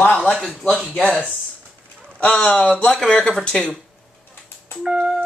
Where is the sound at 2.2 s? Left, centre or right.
Left.